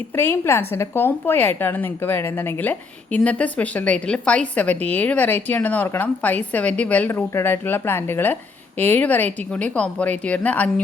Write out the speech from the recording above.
ഇത്രയും പ്ലാന്റ്സിന്റെ കോംബോ ആയിട്ടാണ് നിങ്ങൾക്ക് വേണമെന്നുണ്ടെങ്കിൽ ഇന്നത്തെ സ്പെഷ്യൽ റേറ്റിൽ 570, 7 വെറൈറ്റി ഉണ്ടെന്ന് ഓർക്കണം. 570 വെൽ റൂട്ടഡ് ആയിട്ടുള്ള പ്ലാന്റുകൾ 7 വെറൈറ്റി കൂടി കോംബോ റേറ്റ് വരുന്നത്.